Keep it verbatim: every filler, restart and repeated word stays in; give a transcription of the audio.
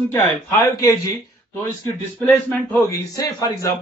क्या है, फाइव के जी, तो इसकी डिस्प्लेसमेंट होगी से फॉर एग्जांपल।